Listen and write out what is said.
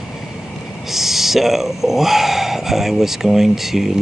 So I was going to